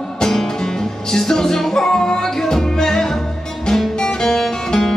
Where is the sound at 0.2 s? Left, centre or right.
Centre.